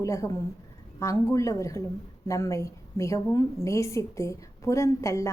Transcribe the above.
உலகமும் அங்குள்ளவர்களும் நம்மை மிகவும் நேசித்து புறந்தள்ளா.